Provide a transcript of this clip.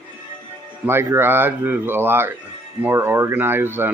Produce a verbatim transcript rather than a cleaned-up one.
My garage is a lot more organized than